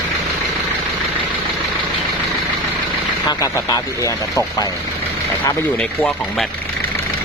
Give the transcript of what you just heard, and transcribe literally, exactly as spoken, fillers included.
ถ้าการสตาร์ท V A อาจจะตกไป แต่ถ้าไปอยู่ในขั้วของแบต